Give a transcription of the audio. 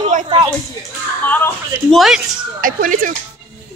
Who I thought was you. What? I pointed to.